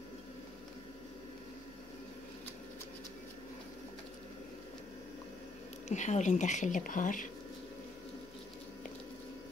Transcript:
نحاول ندخل البهار.